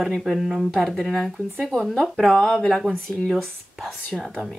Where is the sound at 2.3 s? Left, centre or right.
Centre.